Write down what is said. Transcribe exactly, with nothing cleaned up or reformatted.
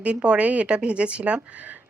দিন পরেই এটা ভেজেছিলাম।